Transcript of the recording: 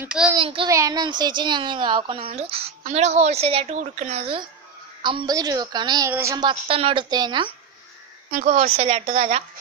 നിങ്ങൾക്ക് വേണ്ട അനുസരിച്ച് ഞങ്ങൾ ഇതാക്കണുണ്ട്. നമ്മുടെ ഹോൾസെയിലായിട്ട് കൊടുക്കുന്നത് 50 രൂപക്കാണ്. ഏകദേശം 10 എണ്ണം എടുത്തു കഴിഞ്ഞാൽ നിങ്ങൾക്ക് ഹോൾസെയിലായിട്ട് തരാം.